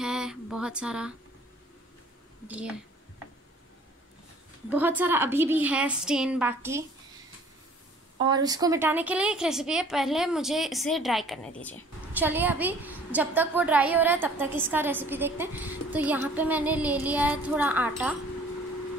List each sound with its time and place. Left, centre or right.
0.0 s a sound: centre
2.4 s a woman's voice: centre
4.6 s a woman's voice: centre
8.2 s a woman's voice: centre